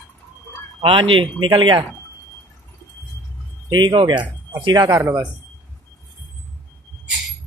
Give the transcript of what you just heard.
हाँ जी, निकल गया, ठीक हो गया। अब सीधा कर लो बस।